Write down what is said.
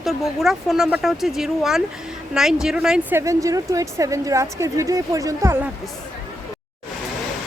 Bogura. Phone নাম্বারটা হচ্ছে 01909702870। আজকের ভিডিও এ পর্যন্ত, আল্লাহ হাফিজ।